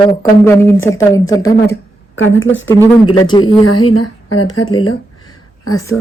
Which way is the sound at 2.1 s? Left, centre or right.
Left.